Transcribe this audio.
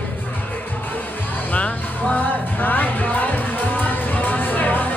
Ma?